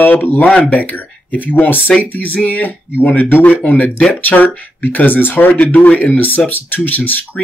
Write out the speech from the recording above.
Linebacker. If you want safeties in, you want to do it on the depth chart because it's hard to do it in the substitution screen.